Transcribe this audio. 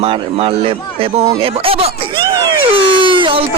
মারলে এবং এবং এবং অল্প।